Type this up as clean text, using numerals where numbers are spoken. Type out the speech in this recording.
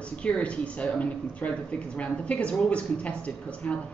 Security. So, I mean, you can throw the figures around. The figures are always contested because how the